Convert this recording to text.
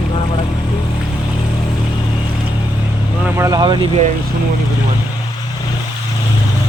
গাঁড়া মারা দিচ্ছি, গাঁড়া মারালে হবে নি বিরিয়ানি শুনবো নি গুদমান।